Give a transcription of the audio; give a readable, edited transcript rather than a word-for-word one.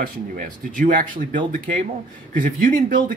Question you asked. Did you actually build the cable? Because if you didn't build the